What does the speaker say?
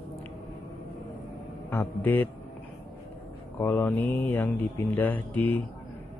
Update koloni yang dipindah di.